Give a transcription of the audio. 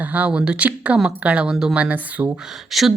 ಒಂದು ಚಿಕ್ಕ ಮಕ್ಕಳ ಒಂದು ಮನಸ್ಸು ಶುದ್ಧ.